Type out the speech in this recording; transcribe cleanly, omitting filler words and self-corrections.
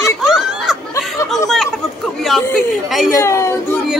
الله يحفظكم يا ربي. هيا دنيا.